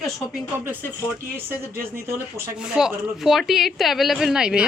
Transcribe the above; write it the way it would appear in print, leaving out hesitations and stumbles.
Shopping কমপ্লেক্সে 48 সাইজের dress নিতে হলে পোশাক মেলা একবার হলো। 48 তো অ্যাভেলেবেল নাই ভাইয়া।